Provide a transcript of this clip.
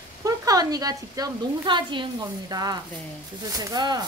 폴카 언니가 직접 농사 지은 겁니다. 네. 그래서 제가